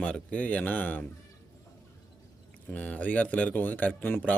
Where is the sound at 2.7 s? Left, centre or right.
Left.